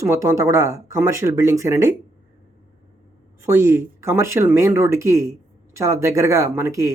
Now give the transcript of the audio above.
మొత్తం అంతా కూడా కమర్షియల్ బిల్డింగ్స్ ఏనండి. సో ఈ కమర్షియల్ మెయిన్ రోడ్డుకి చాలా దగ్గరగా మనకి.